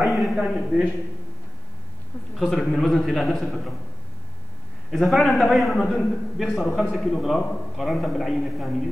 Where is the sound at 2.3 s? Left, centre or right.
Centre.